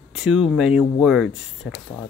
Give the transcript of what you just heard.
Too many words, said Father.